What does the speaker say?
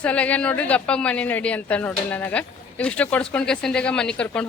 ಸಲಗೆ ನೋಡ್ರಿ, ಗಪ್ಪಾಗ ಮನೆ ನಡಿ ಅಂತ ನೋಡ್ರಿ ನನಗೆ. ಇವಿಷ್ಟು ಕೊಡ್ಸ್ಕೊಂಡ್ ಕೆಸಿಂದಾಗ ಮನೆ ಕರ್ಕೊಂಡು.